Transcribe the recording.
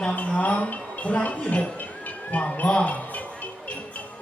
ดำน้ำครั้งที่ 6 ความว่า